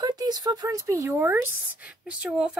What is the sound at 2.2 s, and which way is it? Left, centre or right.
Speech, centre.